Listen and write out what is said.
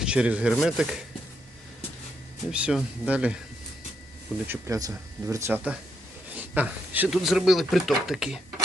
Через герметик. І все, далі буде чіплятися дверцята. А, ще тут зробили приток такий.